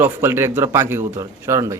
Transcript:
Top কোয়ালিটির এক জোড়া পাখি কবুতর। শরণ ভাই।